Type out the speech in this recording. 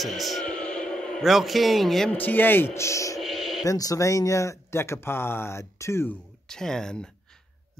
Rail King MTH, Pennsylvania Decapod 210.